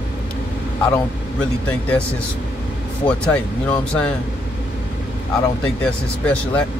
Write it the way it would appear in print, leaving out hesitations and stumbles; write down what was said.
I don't really think that's his forte, you know what I'm saying? I don't think that's his special.